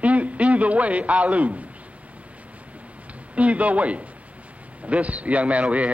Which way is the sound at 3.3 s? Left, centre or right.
Right.